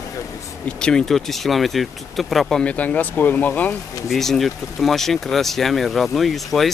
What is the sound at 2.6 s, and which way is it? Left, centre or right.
Speech, centre.